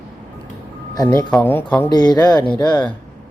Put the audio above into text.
อันนี้ของดีเด้อนี่เด้อ